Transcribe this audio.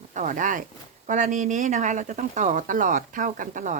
ต่อได้ กรณีนี้นะคะ เราจะต้องต่อตลอดเท่ากันตลอด